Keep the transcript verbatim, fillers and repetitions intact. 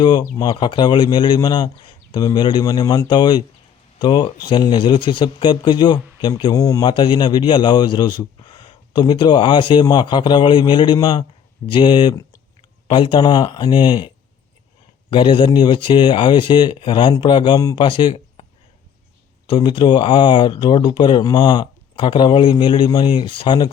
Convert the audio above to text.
માં ખાખરાવાળી મેલડીમાંના તમે મેલડીમાંને માનતા હોય તો ચેનલને જરૂરથી સબસ્ક્રાઈબ કરજો, કેમ કે હું માતાજીના વિડીયા લાવવા જ રહું છું. તો મિત્રો, આ છે માં ખાખરાવાળી મેલડીમાં, જે પાલીતાણા અને ગારિયાધારની વચ્ચે આવે છે, રાનપરા ગામ પાસે. તો મિત્રો, આ રોડ ઉપર માં ખાખરાવાળી મેલડીમાંની સ્થાનક.